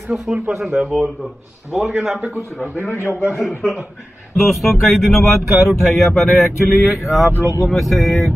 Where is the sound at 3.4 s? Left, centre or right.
Centre.